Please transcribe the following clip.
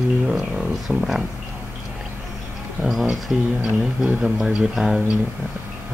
សម្រាប់ស៊ីអានេះគឺដើម្បីវាឡើងនេះ។